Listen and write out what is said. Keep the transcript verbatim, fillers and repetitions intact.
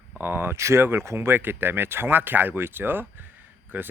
어, 주역을 공부했기 때문에 정확히 알고 있죠. 그래서.